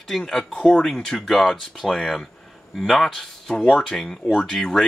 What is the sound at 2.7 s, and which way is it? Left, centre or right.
Speech, centre.